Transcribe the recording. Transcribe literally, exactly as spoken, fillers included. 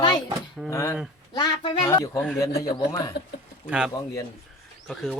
ได้ ฮะ ลาไปแม่ อยู่ของเรียนถ้าอยู่บ่มา ครับ ของเรียน ก็คือ